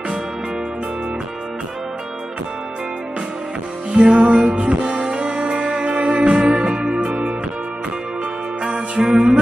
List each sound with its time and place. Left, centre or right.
3.9 s music: right
7.1 s music: right
8.6 s music: centre